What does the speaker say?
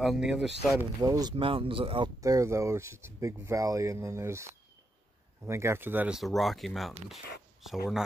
On the other side of those mountains out there, though, it's just a big valley, and then there's, I think after that is the Rocky Mountains. So we're not.